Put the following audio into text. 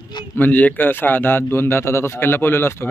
म्हणजे एक सहा दात, दोन दात, दात असं काही लपवलेला असतो का?